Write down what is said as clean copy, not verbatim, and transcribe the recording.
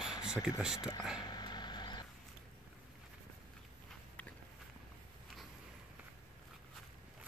咲き出した。